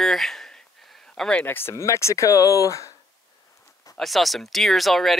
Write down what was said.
I'm right next to Mexico. I saw some deers already.